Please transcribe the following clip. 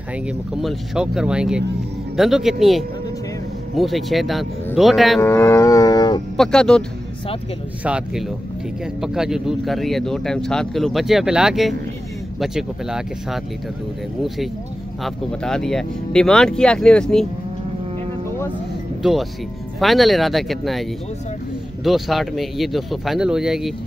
दिखाएंगे, मुकम्मल शौक करवाएंगे। दंदों कितनी है? मुंह से 6 दांत, दो टाइम पक्का दूध 7 किलो। 7 किलो, ठीक है। पक्का जो दूध कर रही है, दो टाइम 7 किलो, बच्चे पिला के, बच्चे को पिला के 7 लीटर दूध है। मुंह से आपको बता दिया है। डिमांड की आखने उसनी 280। फाइनल इरादा कितना है जी? 260 में ये दोस्तों फाइनल हो जाएगी।